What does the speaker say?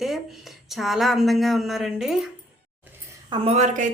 చాలా అందంగా ఉన్నారండి. అమ్మవారికి.